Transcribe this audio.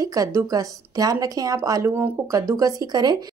कद्दूकस। ध्यान रखें आप आलूओं को कद्दूकस ही करें।